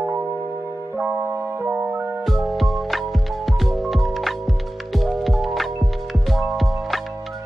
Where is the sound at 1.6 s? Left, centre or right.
Right.